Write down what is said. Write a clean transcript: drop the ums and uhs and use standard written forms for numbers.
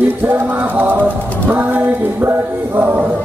You tell my heart, my achy breaky heart.